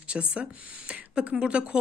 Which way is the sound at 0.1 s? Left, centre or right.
Right.